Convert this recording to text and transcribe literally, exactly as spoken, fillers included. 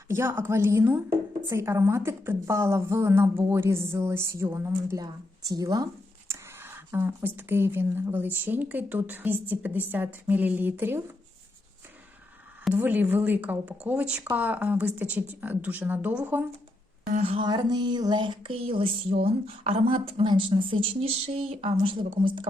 Я Акваліну, цей ароматик придбала в наборі з лосьйоном для тіла. Ось такий він величенький, тут двісті п'ятдесят мілілітрів. Доволі велика упаковочка, вистачить дуже надовго. Гарний, легкий лосьйон, аромат менш насиченіший, а можливо, комусь така